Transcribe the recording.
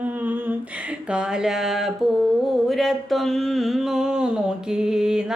കാലപൂരത്തൊന്നു നോക്കി.